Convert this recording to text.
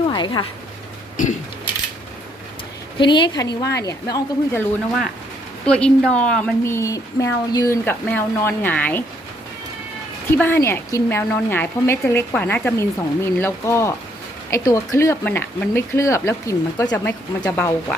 ไหวค่ะ ทีนี้ไอ้คานิว่าเนี่ยแม่อ้อมก็เพิ่งจะรู้นะว่า ตัว indoor มันมีแมวยืนกับแมวนอนหงาย ที่บ้านเนี่ยกินแมวนอนหงายเพราะเม็ดจะเล็กกว่าน่าจะมิล2 มิลแล้วก็ไอตัวเคลือบมันอะมันไม่เคลือบแล้วกลิ่นมันก็จะไม่มันจะเบากว่า